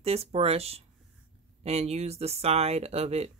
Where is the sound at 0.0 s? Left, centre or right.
Right.